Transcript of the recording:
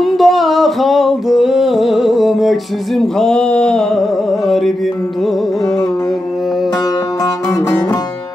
Da kaldım, öksüzüm garibim durum.